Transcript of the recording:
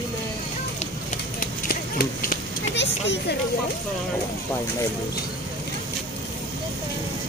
Ano sticker yun? Fine, maibus.